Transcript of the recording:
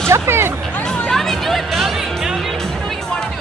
Jump in. Gabby, do it. Gabby, Gabby. You know you want to do.